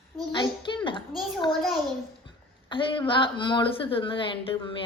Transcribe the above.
അരിക്കണ്ട. അത് മോളൂസ് തിന്ന് കഴിഞ്ഞിട്ട് ഉമ്മ.